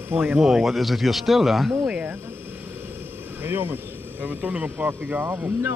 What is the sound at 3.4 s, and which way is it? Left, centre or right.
Speech, right.